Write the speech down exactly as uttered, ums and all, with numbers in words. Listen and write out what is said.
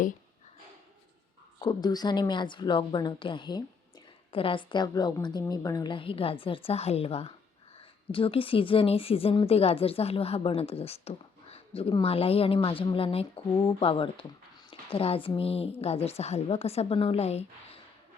खूप दिवसांनी मी आज व्लॉग बनवते आहे. तर आज त्या व्लॉगमध्ये मी बनवला आहे गाजरचा हलवा, जो की सीझन आहे, सीझनमध्ये गाजरचा हलवा हा बनतच असतो, जो की मलाही आणि माझ्या मुलांनाही खूप आवडतो. तर आज मी गाजरचा हलवा कसा बनवला आहे.